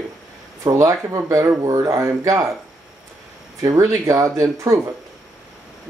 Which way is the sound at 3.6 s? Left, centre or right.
Right.